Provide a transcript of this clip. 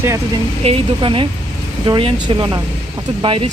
এতদিন এই দোকানে ডোরিয়ান ছিল না, অর্থাৎ বাইরে।